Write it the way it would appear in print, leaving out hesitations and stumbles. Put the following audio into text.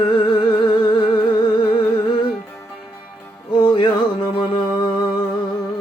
O yan aman.